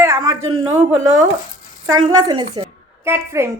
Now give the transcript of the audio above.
আমার জন্য হলো সানগ্লাস এনেছে, ক্যাট ফ্রেম।